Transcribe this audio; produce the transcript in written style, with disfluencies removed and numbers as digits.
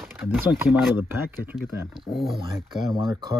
And this one came out of the package. Look at that. Oh my God, Monarch card.